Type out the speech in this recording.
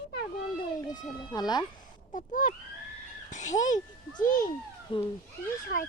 তার বন্ধ হয়ে গেছিল। হালা। তারপর হেই জিন।